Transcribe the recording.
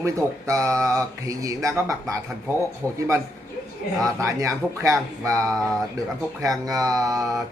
Minh Thuộc hiện diện đang có mặt tại thành phố Hồ Chí Minh, tại nhà anh Phúc Khang, và được anh Phúc Khang.